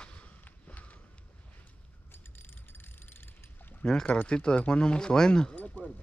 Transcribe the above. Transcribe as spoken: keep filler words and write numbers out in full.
Mira el carretito de Juan no suena.